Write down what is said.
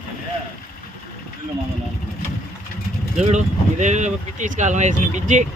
చూడు, ఇదే బ్రిటిష్ కాలం వేసిన బ్రిడ్జి.